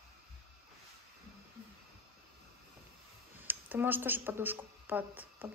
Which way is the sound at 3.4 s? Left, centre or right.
Centre.